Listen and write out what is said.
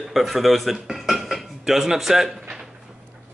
But for those that doesn't upset,